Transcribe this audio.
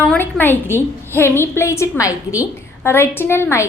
Chronic migraine, hemiplegic migraine, retinal